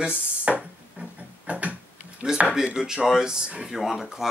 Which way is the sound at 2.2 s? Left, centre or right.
Centre.